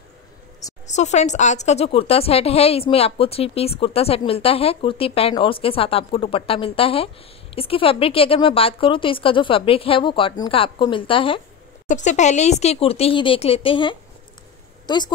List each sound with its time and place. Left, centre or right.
0.8 s a woman's voice: left